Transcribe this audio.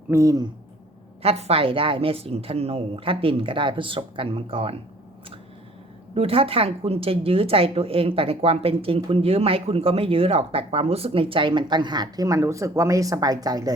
มีน ธาตุไฟได้เมษสิงห์ธนูธาตุดินก็ได้พฤษภกันย์มังกร ดูท่าทางคุณจะยื้อใจตัวเอง แต่ในความเป็นจริงคุณยื้อไหมคุณก็ไม่ยื้อหรอกแต่ความรู้สึกในใจมันต่างหากที่มันรู้สึกว่าไม่สบายใจเลย